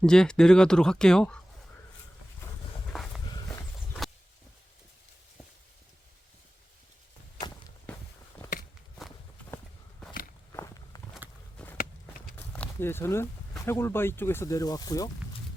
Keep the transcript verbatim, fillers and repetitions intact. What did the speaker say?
이제 내려가도록 할게요. 예, 저는 해골바위 쪽에서 내려왔고요.